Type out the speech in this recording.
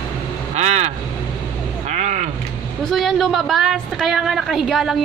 Ha? Ha? Gusto niyan lumabas, kaya nga nakahiga lang.